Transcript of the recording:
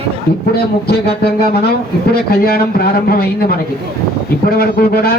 ఇప్పుడే ముఖ్య ఘట్టంగా మనం ఇప్పుడే కళ్యాణం ప్రారంభమైంది మనకి. ఇప్పటి వరకు కూడా.